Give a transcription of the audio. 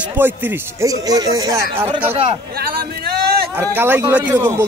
35। এই আর কালাইগুলো কিরকম?